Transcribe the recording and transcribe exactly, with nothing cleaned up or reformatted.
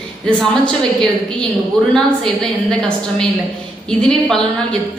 இதை சமைச்சு வைக்கிறதுக்கு எங்களுக்கு ஒரு நாள் செய்யறதுல எந்த கஷ்டமே இல்லை. இதுவே பல நாள் எத்தனை.